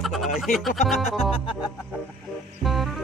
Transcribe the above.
Kaayo.